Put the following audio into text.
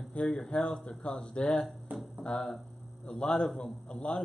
Impair your health or cause death. A lot of them.